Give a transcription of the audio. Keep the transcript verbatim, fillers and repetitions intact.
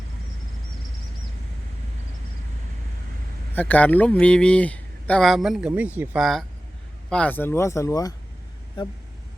อากาศลมวีวี แต่ว่ามันก็ไม่ขี้ฟ้า ฟ้าสลัวสลัว ครับ